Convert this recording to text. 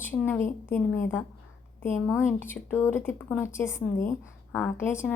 చిన్నవి దీని మీద. ఇదేమో ఇంటి చుట్టూరు తిప్పుకుని వచ్చేసింది. ఆకలేసిన.